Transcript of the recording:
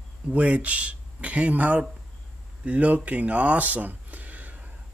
which came out looking awesome.